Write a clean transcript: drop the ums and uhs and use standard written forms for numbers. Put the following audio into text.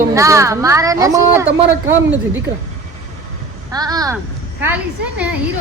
ના, મારે નથી. આમાં તમારે કામ નથી દીકરા. હા, ખાલી છે ને હીરો.